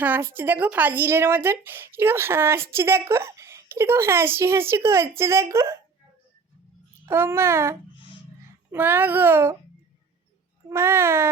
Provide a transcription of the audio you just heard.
হাসছে দেখো ফাজিলের মতন, কিরকম হাসছে দেখো, কিরকম হাসি হাসি করছে দেখো। ও মা, মা গো মা।